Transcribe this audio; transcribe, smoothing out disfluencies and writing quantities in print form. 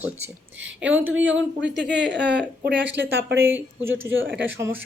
করছে। এবং তুমি যখন পুরী থেকে করে আসলে, তারপরে পুজো টুজো একটা সমস্যা।